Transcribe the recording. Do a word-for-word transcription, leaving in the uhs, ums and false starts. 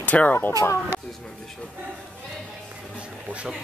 Terrible pun. This is my bishop. This is your bishop.